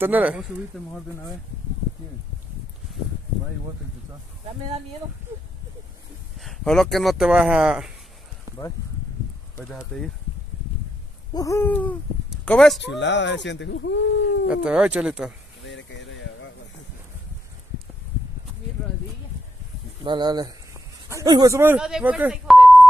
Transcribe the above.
Vos subiste mejor de una vez. Aquí. Va y vos te impulsás. Ya me da miedo. Solo que no te vas a... Va. Pues déjate ir. ¿Cómo es? Chulada se siente. Ya te voy, chelito. Mi rodilla. Dale, dale. ¡Ay, hijo de su madre! No de vuelta, hijo de tu.